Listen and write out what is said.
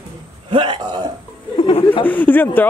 He's gonna throw.